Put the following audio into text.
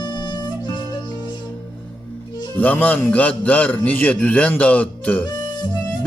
Zaman gaddar nice düzen dağıttı.